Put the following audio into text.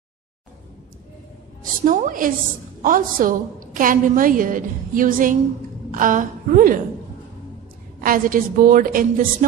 Snow is also can be measured using a ruler, as it is bored in the snow.